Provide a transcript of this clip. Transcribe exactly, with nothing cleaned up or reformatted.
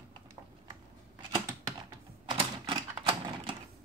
(no speech)